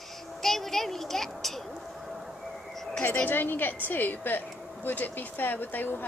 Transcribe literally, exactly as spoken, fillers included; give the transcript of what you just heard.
They would only get two. Okay, they'd only get two, but would it be fair? Would they all have